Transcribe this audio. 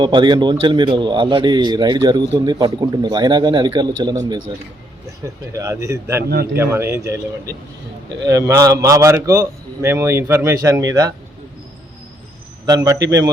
15 రోజులు మీరు already ride జరుగుతుంది, పట్టుకుంటున్నారు, అయినా కానీ అధికారులు చలనం లేదు సార్. అది దానికి ఇంకా మనం ఏం చేయలేమండి. మా వరకు మేము ఇన్ఫర్మేషన్ మీద దాన్ని బట్టి మేము.